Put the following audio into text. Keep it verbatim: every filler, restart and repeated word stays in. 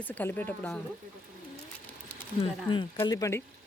కలిపేటప్పుడు కలిపండి.